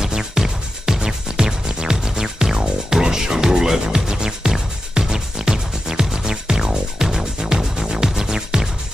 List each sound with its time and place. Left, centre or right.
0.0 s music: centre